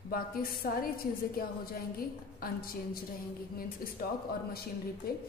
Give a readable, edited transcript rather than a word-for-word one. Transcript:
बाकी सारी चीज़ें क्या हो जाएंगी, अनचेंज रहेंगी। मीन्स स्टॉक और मशीनरी पे।